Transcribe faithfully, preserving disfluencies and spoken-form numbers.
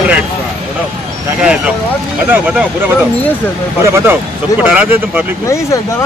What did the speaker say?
Right, बताओ क्या क्या है, लो बताओ बताओ पूरा बताओ। नहीं है सर मेरे पास। पूरा बताओ, सबको डरा दे तुम पब्लिक को। नहीं सर, डरा।